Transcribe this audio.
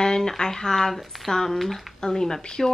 And I have some Alima Pure.